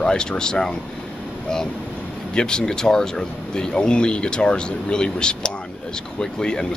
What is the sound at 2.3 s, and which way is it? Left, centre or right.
Speech, centre.